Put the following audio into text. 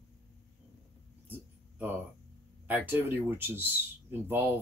Activity which is involved.